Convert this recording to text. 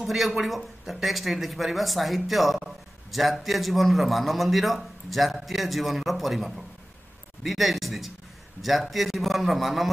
ଫେରିବାକୁ ପଡ଼ିବ। ତ ଟେକ୍ସଟ ଏଇଠି ଦେଖିପାରିବା, ସାହିତ୍ୟ ଜାତୀୟ ଜୀବନର ମାନମନ୍ଦିର, ଜାତୀୟ ଜୀବନର ପରିମାପକ। ଦୁଇଟା ଜିନିଷ ଦେଇଛି, ଜାତୀୟ ଜୀବନର ମାନ।